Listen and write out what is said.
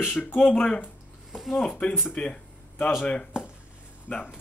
Кобры, ну, в принципе, даже, да.